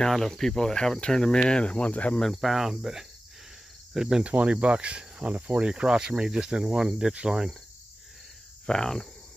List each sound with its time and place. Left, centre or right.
0.0 s cricket: centre
1.0 s speech: centre
2.3 s speech: centre
3.9 s cricket: centre
4.2 s cricket: right
5.3 s speech: right
8.6 s cricket: centre